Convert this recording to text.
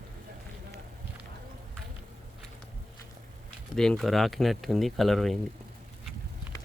దేనికో రాకినట్టుంది, కలర్ పోయింది.